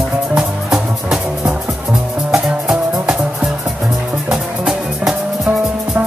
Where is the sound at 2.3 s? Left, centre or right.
Centre.